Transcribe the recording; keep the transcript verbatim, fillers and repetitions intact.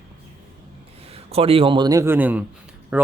ข้อดีของหมวกตัวนี้คือหนึ่ง